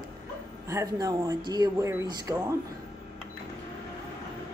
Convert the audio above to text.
I have no idea where he's gone.